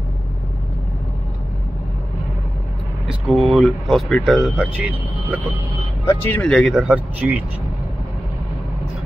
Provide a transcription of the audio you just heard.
School, hospital, हर चीज़, लगभग हर चीज़ मिल जाएगी इधर, हर चीज़।